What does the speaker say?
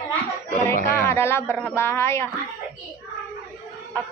Mereka adalah berbahaya.